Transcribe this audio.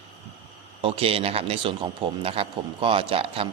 โอเคนะครับ ในส่วนของผมนะครับ ผมก็จะทำ